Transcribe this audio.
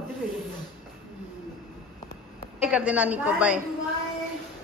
Bye कर दे नानी को, बाय।